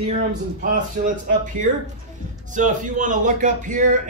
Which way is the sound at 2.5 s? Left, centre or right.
Right.